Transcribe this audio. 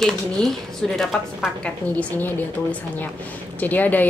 Kayak gini sudah dapat sepaket nih, di sini ada tulisannya. Jadi ada